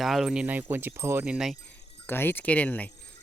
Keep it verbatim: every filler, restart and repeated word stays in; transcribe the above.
आळवणी नाही, कोणची फवारणी नाही, काहीच केलेलं नाही.